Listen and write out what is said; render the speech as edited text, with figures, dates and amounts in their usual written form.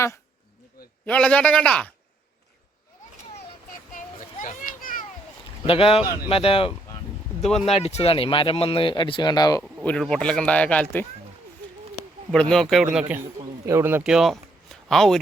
ഈ വെള്ളച്ചാട്ടം കണ്ടാ? ഇതൊക്കെ മറ്റേ ഇത് വന്ന് അടിച്ചതാണ്, ഈ മരം വന്ന് അടിച്ച് കണ്ട ഉരുൾപൊട്ടലൊക്കെ ഉണ്ടായ കാലത്ത്. ഇവിടുന്നൊക്കെ എവിടുന്നൊക്കെയോ ആ.